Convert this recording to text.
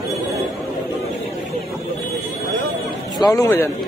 अस्सलाम वालेकुम भाईजान।